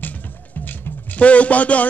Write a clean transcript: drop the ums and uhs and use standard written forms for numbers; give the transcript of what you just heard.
Ó gbọ́dọ̀.